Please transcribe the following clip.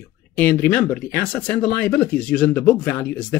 And remember, the assets and the liabilities using the book value is